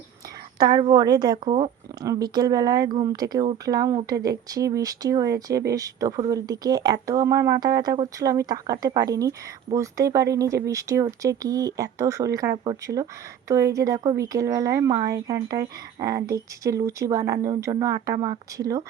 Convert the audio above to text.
তারপরে দেখো বিকেলবেলায় ঘুম থেকে উঠলাম, উঠে দেখছি বৃষ্টি হয়েছে বেশ দুপুরের দিকে। এত আমার মাথা ব্যথা করছিলো আমি তাকাতে পারিনি, বুঝতেই পারিনি যে বৃষ্টি হচ্ছে কি, এত শরীর খারাপ করছিল। তো এই যে দেখো বিকেলবেলায় মা এখানটায় দেখছি যে লুচি বানানোর জন্য আটা মাখছিল।